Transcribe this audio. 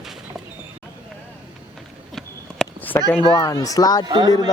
Second one ஸ்லாட்டில் இருந்த.